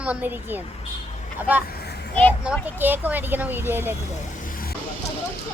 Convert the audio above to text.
വന്നിരിക്കുകയാണ്. അപ്പൊ നമുക്ക് കേക്ക് മേടിക്കുന്ന വീഡിയോയിലേക്ക് പോകാം.